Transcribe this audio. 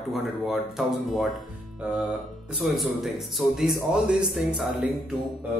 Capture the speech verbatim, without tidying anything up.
two hundred watt, thousand watt, uh, so and so things. So these all these things are linked to uh,